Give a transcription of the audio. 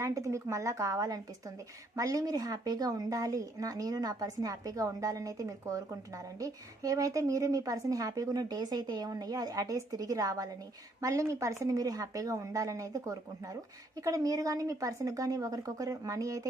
అలాంటిది మీకు మళ్ళీ కావాలనిపిస్తుంది. మళ్ళీ మీరు హ్యాపీగా ఉండాలి, నేను నా పర్సన్ హ్యాపీగా ఉండాలని అయితే మీరు కోరుకుంటున్నారండి. ఏమైతే మీరు మీ పర్సన్ హ్యాపీగా ఉన్న డేస్ అయితే ఏమున్నాయో ఆ డేస్ తిరిగి రావాలని, మళ్ళీ మీ పర్సన్ మీరు హ్యాపీగా ఉండాలని అయితే కోరుకుంటున్నారు. ఇక్కడ మీరు కానీ మీ పర్సన్కి కానీ ఒకరికొకరు మనీ అయితే.